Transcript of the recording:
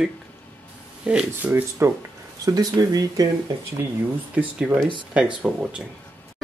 Hey, so it stopped. So this way we can actually use this device. Thanks for watching.